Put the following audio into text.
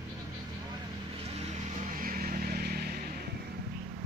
(no speech)